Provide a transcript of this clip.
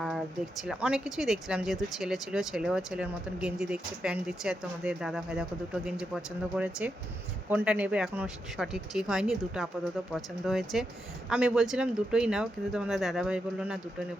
দেখছিলাম, অনেক কিছুই দেখছিলাম। যেহেতু ছেলে ছিল, ছেলেও ছেলের মতন গেঞ্জি দেখছে, প্যান্ট দেখছে। আর তোমাদের দাদা ভাই দেখো দুটো গেঞ্জি পছন্দ করেছে, কোনটা নেবে এখনও সঠিক ঠিক হয়নি, দুটো আপাতত পছন্দ হয়েছে। আমি বলছিলাম দুটোই নাও, কিন্তু তোমাদের দাদাভাই বললো না দুটো নেবো।